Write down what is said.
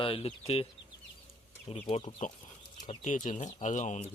இழுத்து இப்படி போட்டுவிட்டோம். கட்டி வச்சுருந்தேன், அதுவும் வந்துக்குச்சு.